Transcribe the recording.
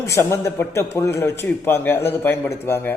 சம்பந்தப்பட்ட பொருள்களை வச்சு விற்பாங்க அல்லது பயன்படுத்துவாங்க.